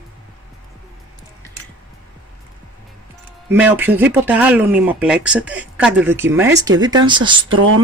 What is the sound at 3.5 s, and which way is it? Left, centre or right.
Speech, centre.